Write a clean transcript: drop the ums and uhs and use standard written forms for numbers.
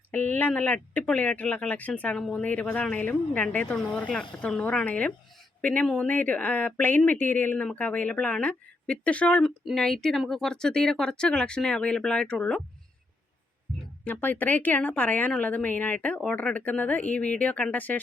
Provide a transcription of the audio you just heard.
എല്ലാം നല്ല അടിപൊളിയായിട്ടുള്ള കളക്ഷൻസാണ്. 320 ആണെങ്കിലും 290 ആണെങ്കിലും പിന്നെ പ്ലെയിൻ മെറ്റീരിയൽ നമുക്ക് അവൈലബിൾ ആണ്. വിത്ത് ഷോൾ നൈറ്റി നമുക്ക് തീരെ കുറച്ച് കളക്ഷനേ അവൈലബിൾ ആയിട്ടുള്ളൂ. അപ്പോൾ ഇത്രയൊക്കെയാണ് പറയാനുള്ളത്. മെയിനായിട്ട് ഓർഡർ എടുക്കുന്നത് ഈ വീഡിയോ കണ്ട ശേഷം.